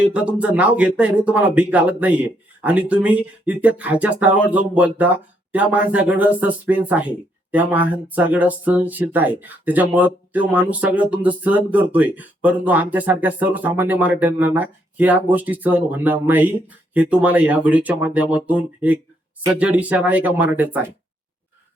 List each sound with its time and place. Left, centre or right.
0.0 s speech: centre